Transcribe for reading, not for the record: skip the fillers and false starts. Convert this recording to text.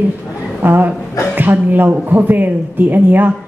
Thlan loh khawvel tih a ni a.